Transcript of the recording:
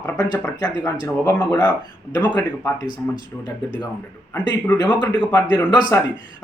ప్రపంచ ప్రఖ్యాతిగాంచిన ఒబామా కూడా డెమోక్రటిక్ పార్టీకి సంబంధించినటువంటి అభ్యర్థిగా ఉన్నాడు. అంటే ఇప్పుడు డెమోక్రటిక్ పార్టీ రెండోసారి.